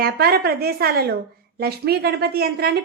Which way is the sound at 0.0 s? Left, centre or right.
Right.